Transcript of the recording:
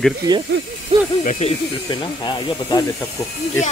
गिरती है वैसे इस ट्रिप पे ना। हाँ ये बता दे सबको, इस।